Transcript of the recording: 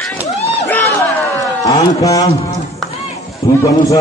Angka 3 Nusa.